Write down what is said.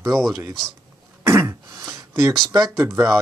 Probabilities. The expected value.